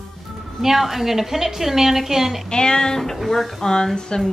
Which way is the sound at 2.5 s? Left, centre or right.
Centre.